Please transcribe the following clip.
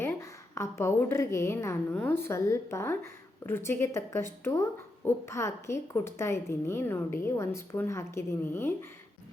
ಆ ಪೌಡ್ರಿಗೆ ನಾನು ಸ್ವಲ್ಪ ರುಚಿಗೆ ತಕ್ಕಷ್ಟು ಉಪ್ಪು ಹಾಕಿ ಕುಟ್ತಾ ಇದ್ದೀನಿ. ನೋಡಿ, 1 ಸ್ಪೂನ್ ಹಾಕಿದ್ದೀನಿ.